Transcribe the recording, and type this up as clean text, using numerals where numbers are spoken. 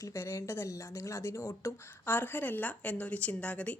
വരേണ്ടതല്ല, നിങ്ങൾ അതിന് ഒട്ടും അർഹരല്ല എന്നൊരു ചിന്താഗതി.